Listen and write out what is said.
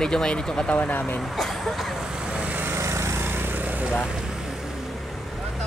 Medyo mainit yung katawan namin. Diba?